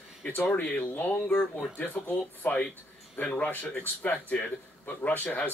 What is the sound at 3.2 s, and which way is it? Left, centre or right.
Speech, centre.